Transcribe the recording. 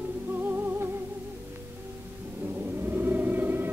(no speech)